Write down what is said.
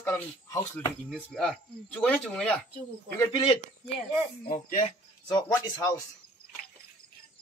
Kalam house lu English bi ah. Chugo nya, chugo nya. You can feel it? Yes. Okay. So what is house?